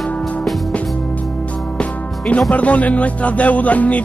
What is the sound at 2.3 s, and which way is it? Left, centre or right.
Speech, left.